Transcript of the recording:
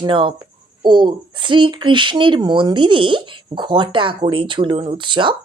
ও শ্রীকৃষ্ণের মন্দিরে ঘটা করে ঝুলন উৎসব।